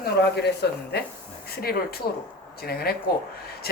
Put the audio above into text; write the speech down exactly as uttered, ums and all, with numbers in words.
으로 하기로 했었는데 쓰리 롤 투로 진행을 했고.